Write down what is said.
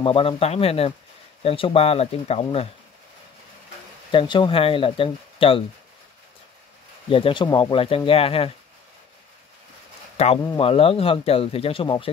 M358 ha anh em. Chân số 3 là chân cộng nè, chân số 2 là chân trừ và chân số 1 là chân ga ha. Cộng mà lớn hơn trừ thì chân số 1 sẽ.